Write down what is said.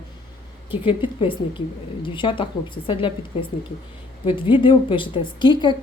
Тільки підписників, дівчата, хлопці, це для підписників. Під відео пишете, скільки.